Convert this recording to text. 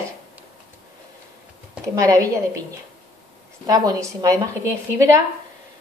Qué maravilla de piña. Está buenísima. Además que tiene fibra.